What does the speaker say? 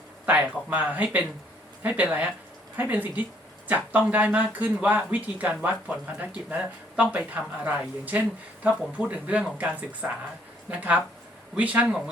แตกออกมาให้เป็นอะไรฮะให้เป็นสิ่งที่จับต้องได้มากขึ้นว่าวิธีการวัดผลพันธกิจนั้นต้องไปทำอะไร อย่างเช่น ถ้าผมพูดถึงเรื่องของการศึกษานะครับ vision ของ